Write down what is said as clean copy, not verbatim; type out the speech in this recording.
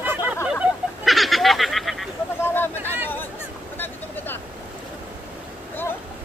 Matagalan. Madam, dito maganda.